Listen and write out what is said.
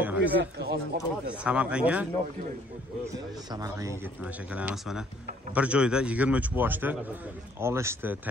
Samarqandga ketdi mana shu akalarimiz mana bir joyda 23 boshni olishdi.